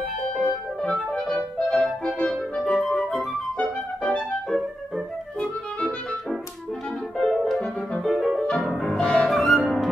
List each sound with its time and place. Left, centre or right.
1.1 s music: centre
3.5 s music: centre
5.4 s music: centre
7.2 s music: centre
8.9 s music: centre
9.3 s music: centre